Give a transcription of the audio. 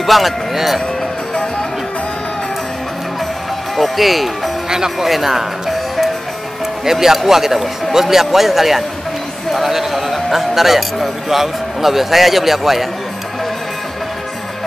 Banget nih ya. Oke. Enak kok. Enak. Kayak beli aqua kita, Bos. Bos beli aqua aja sekalian. Ntar aja di sana lah. Hah, ntar aja. Enggak begitu haus. Enggak, saya aja beli aqua ya. Iya.